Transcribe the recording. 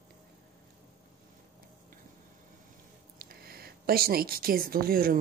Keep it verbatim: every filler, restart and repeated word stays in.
Başına iki kez doluyorum.